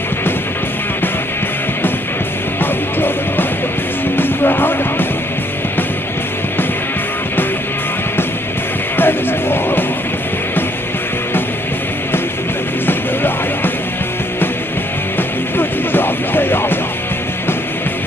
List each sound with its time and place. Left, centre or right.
2.6 s music: left
8.9 s music: left
12.8 s music: left
15.5 s music: left